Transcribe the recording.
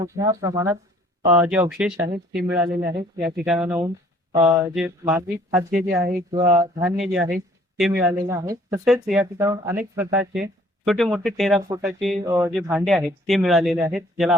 मोठ्या प्रमाणात जे अवशेष आहेत ते मिळालेले आहेत. या ठिकाणाहून जे मानवी खाद्य जे आहे किंवा धान्य जे आहे ते मिळालेलं आहे. तसेच या ठिकाणाहून अनेक प्रकारचे छोटे मोठे टेराकोटाचे जे भांडे आहेत ते मिळालेले आहेत, ज्याला.